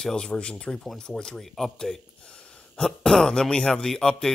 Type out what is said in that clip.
Details version 3.43 update. Then we have the update.